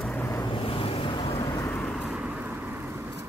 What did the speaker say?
(no speech)